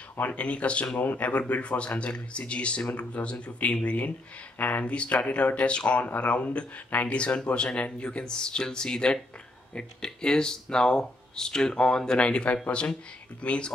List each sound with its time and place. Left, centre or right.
0.2 s speech: left